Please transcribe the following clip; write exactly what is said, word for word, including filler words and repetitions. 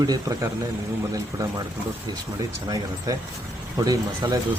Video ಪ್ರಕಾರನೇ ನೀವು ಮನೇಲಿ ಕೂಡ ಮಾಡಿಕೊಂಡು ಟೇಸ್ಟ್ ಮಾಡಿ, ಚೆನ್ನಾಗಿರುತ್ತೆ. ನೋಡಿ, ಮಸಾಲೆ ದೋಸೆ.